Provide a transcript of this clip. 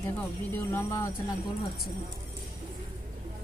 দেখো ভিডিও লম্বা হচ্ছে না গোল হচ্ছে না।